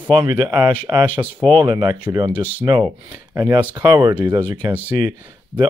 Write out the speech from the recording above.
Fun with the ash. Ash has fallen actually on the snow and it has covered it. As you can see, the